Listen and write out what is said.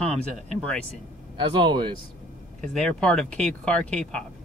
Hamza and Bryson. As always. Because they're part of Car K-Pop.